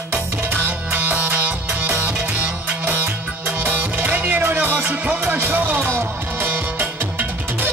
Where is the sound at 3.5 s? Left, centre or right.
Right.